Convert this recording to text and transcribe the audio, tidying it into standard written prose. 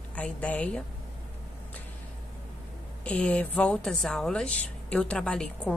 A ideia. Volta às aulas. Eu trabalhei com